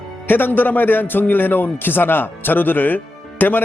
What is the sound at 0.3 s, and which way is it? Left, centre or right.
Speech, left.